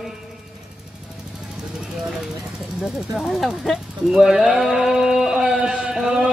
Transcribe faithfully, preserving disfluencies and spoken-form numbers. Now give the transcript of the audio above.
ولو.